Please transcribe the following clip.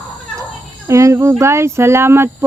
Ayun po guys, salamat po.